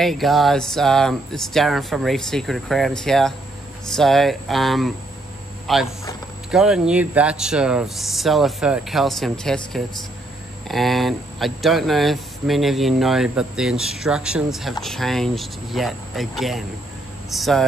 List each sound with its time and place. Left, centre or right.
0.0 s speech: centre